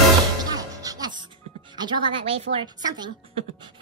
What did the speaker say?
We got it. Yes. I drove all that way for something.